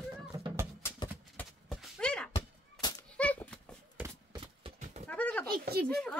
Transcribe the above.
Mira.